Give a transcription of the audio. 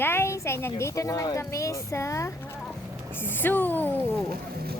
Guys, ay nandito naman kami sa zoo.